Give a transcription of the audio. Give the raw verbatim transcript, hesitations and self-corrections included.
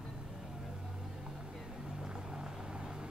(no speech)